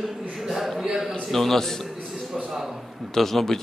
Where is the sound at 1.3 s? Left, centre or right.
Centre.